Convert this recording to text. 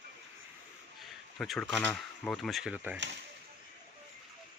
तो छुड़काना बहुत मुश्किल होता है।